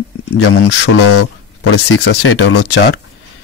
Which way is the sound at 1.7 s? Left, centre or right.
Left.